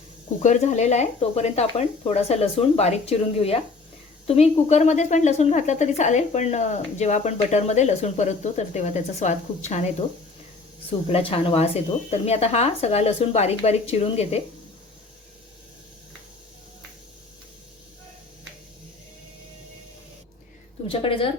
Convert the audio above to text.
Cooker झालेला आहे, तोपर्यंत आपण थोडासा लसूण बारीक चिरून घेऊया. तुम्ही कुकरमध्येच पण लसूण घातला तरी चालेल, पण जेव्हा आपण बटरमध्ये लसूण परततो तर तेव्हा त्याचा स्वाद खूप छान येतो, सूपला छान वास येतो. तर मी आता हा सगळा लसूण बारीक बारीक चिरून घेते. तुमच्याकडे जर